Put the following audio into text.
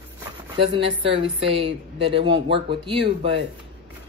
Doesn't necessarily say that it won't work with you, but